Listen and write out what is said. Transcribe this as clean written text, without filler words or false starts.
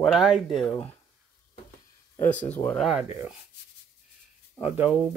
What I do, this is what I do. Adobo.